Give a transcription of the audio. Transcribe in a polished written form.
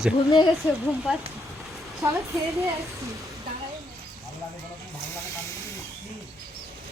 ঘুমিয়ে গেছে, ঘুম পাচ্ছে, সবে খেয়ে দিয়ে আসছি, দাঁড়াই।